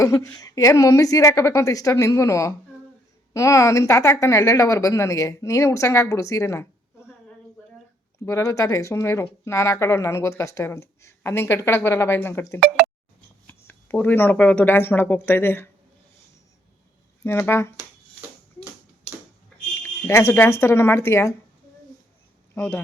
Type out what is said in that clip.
ಏನು ಮಮ್ಮಿ ಸೀರೆ ಹಾಕಬೇಕು ಅಂತ ಇಷ್ಟ ನಿನ್ಗೂ? ಹ್ಞೂ, ನಿಮ್ಮ ತಾತ ಹಾಕ್ತಾನೆ ಎರಡೆರಡು ಅವರ್ ಬಂದು ನನಗೆ. ನೀನೇ ಉಡ್ಸಂಗೆ ಆಗ್ಬಿಡು ಸೀರೆನ. ಬರಲ್ಲ ತಾನೇ? ಸುಮ್ಮನೆ ಇರು, ನಾನು ಹಾಕೊಳ್ಳೋಣ, ನನಗೆ ಗೊತ್ತು ಕಷ್ಟ ಇರೋದು. ಅದು ನಿಂಗೆ ಕಟ್ಕೊಳಕ್ಕೆ ಬರಲ್ಲ, ಬಾಯಲ್ಲಿ ನಾನು ಕಟ್ತೀನಿ. ಪೂರ್ವಿ ನೋಡಪ್ಪ, ಇವತ್ತು ಡ್ಯಾನ್ಸ್ ಮಾಡಕ್ಕೆ ಹೋಗ್ತಾ ಇದೆ. ಏನಪ್ಪ, ಡ್ಯಾನ್ಸ್ ಡ್ಯಾನ್ಸ್ ಥರನೇ ಮಾಡ್ತೀಯಾ? ಹೌದಾ?